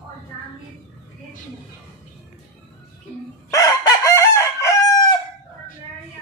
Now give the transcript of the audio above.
(no speech)